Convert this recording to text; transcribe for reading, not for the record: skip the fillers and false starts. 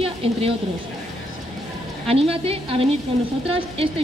Entre otros. Anímate a venir con nosotras este